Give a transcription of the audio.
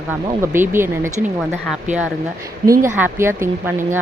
ஆகாமல் உங்கள் பேபியை நினச்சி நீங்கள் வந்து ஹாப்பியாக இருங்க. நீங்கள் ஹாப்பியாக திங்க் பண்ணீங்க.